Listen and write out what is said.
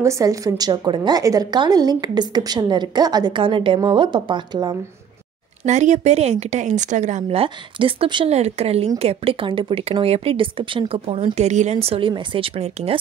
உங்கள் self intro கொடுங்க. இதற்கான லிங்க் டிஸ்கிரிப்ஷனில் இருக்குது. அதுக்கான டெமோவை இப்போ பார்க்கலாம். நிறைய பேர் என்கிட்ட இன்ஸ்டாகிராமில் டிஸ்கிரிப்ஷனில் இருக்கிற லிங்க் எப்படி கண்டுபிடிக்கணும், எப்படி டிஸ்கிரிப்ஷனுக்கு போகணும்னு தெரியலன்னு சொல்லி மெசேஜ் பண்ணியிருக்கீங்க.